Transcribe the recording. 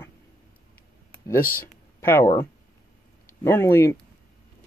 This power, normally